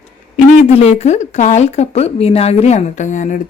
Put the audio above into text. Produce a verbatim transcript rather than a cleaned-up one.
ഇനി ഇതിലേക്ക് കാൽ കപ്പ് വിനാഗിരിയാണ് കേട്ടോ ഞാൻ എടുത്ത്.